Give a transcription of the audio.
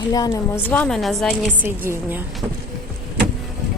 Глянемо з вами на заднє сидіння.